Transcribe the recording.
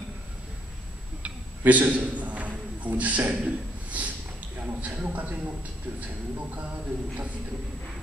Mrs. Oguchi said, 千の風に乗ってっていう、千の風に歌ってる。